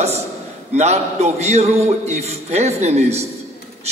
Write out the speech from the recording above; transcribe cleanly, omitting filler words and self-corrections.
На довіру і впевненість.